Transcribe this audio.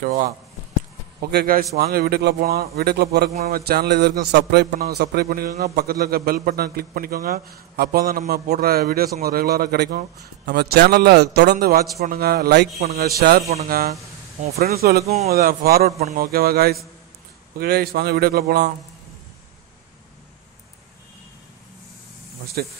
ஓகேவா? Okay guys, வாங்க வீடியோக்குள்ளே போகலாம். வீடியோக்குள்ளே போகிறதுக்கு முன்னாடி நம்ம சேனல் இது வரைக்கும் சப்ஸ்கிரைப் பண்ணாங்க சப்ஸ்கிரைப் பண்ணிக்கோங்க. பக்கத்தில் இருக்க bell button click பண்ணிக்கோங்க. அப்போ தான் நம்ம போடுற வீடியோஸ் உங்களுக்கு ரெகுலராக கிடைக்கும். நம்ம சேனலில் தொடர்ந்து வாட்ச் பண்ணுங்கள், லைக் பண்ணுங்கள், ஷேர் பண்ணுங்கள், உங்கள் ஃப்ரெண்ட்ஸ்களுக்கும் அதை ஃபார்வர்ட் பண்ணுங்கள். ஓகேவா guys? Okay guys, வாங்க வீடியோக்குள்ளே போகலாம். ஃபஸ்ட்டு.